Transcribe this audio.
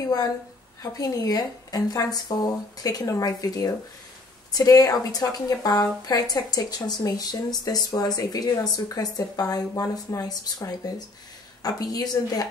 Everyone, Happy New Year and thanks for clicking on my video. Today I'll be talking about peritectic transformations. This was a video that was requested by one of my subscribers. I'll be using the